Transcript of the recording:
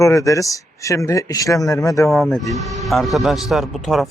Ederiz. Şimdi işlemlerime devam edeyim. Arkadaşlar, bu taraf.